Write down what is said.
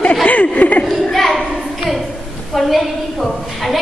He died is good for many people. And.